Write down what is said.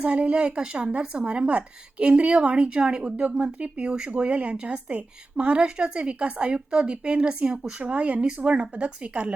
झालेल्या एका शानदार समारंभात केंद्रीय वाणिज्य आणि उद्योग मंत्री पियुष गोयल यांच्या हस्ते महाराष्ट्राचे विकास आयुक्त दीपेंद्र सिंह कुशवाहा यांनी सुवर्णपदक स्वीकारलं.